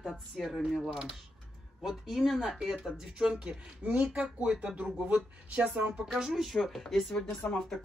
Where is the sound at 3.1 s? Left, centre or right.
Centre.